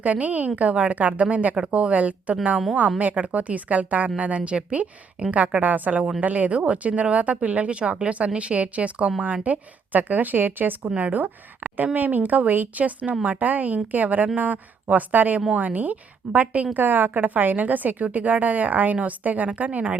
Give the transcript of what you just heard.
కానీ ఇంకా వాడికి అర్థమైంది ఎక్కడికో వెళ్తున్నాము, అమ్మ ఎక్కడికో తీసుకెళ్తా అన్నదని చెప్పి ఇంకా అక్కడ అసలు ఉండలేదు. వచ్చిన తర్వాత పిల్లలకి చాక్లెట్స్ అన్నీ షేర్ చేసుకోమ్మా అంటే చక్కగా షేర్ చేసుకున్నాడు. అయితే మేము ఇంకా వెయిట్ చేస్తున్నాం అన్నమాట, ఇంకెవరన్నా వస్తారేమో అని. బట్ ఇంకా అక్కడ ఫైనల్గా సెక్యూరిటీ గార్డ్ ఆయన వస్తే కనుక నేను.